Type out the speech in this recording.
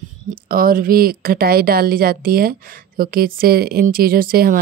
और भी खटाई डाली जाती है, क्योंकि इससे इन चीज़ों से हमारे।